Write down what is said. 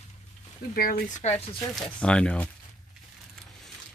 We barely scratched the surface. I know.